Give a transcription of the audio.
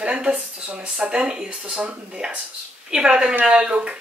Diferentes, estos son de satén y estos son de ASOS. Y para terminar el look